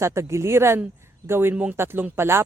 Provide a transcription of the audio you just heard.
Sa tagiliran, gawin mong tatlong palapag.